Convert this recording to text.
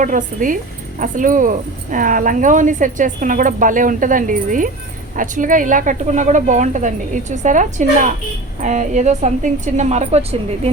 వస్తుంది. అసలు లంగావోని సెట్ చేసుకున్నా కూడా భలే ఉంటుందండి ఇది. యాక్చువల్గా ఇలా కట్టుకున్నా కూడా బాగుంటుందండి. ఇది చూసారా, చిన్న ఏదో సంథింగ్ చిన్న మరక వచ్చింది.